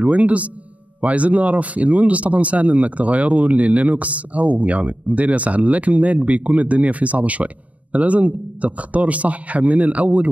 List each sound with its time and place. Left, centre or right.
0.0 s speech: right